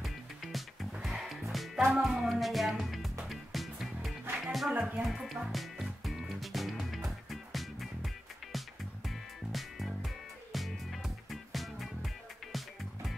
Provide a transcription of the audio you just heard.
Tama muna yan. Ay, ano, lagyan ko pa.